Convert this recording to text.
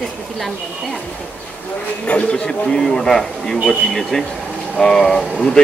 त्यसपछि लानुभयो चाहिँ हामीले। भनेपछि दुईवटा युवतीले चाहिँ रुँदै।